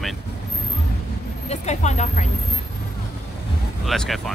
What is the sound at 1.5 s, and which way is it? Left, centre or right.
Speech, left.